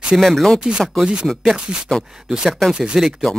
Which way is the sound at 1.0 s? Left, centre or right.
Right.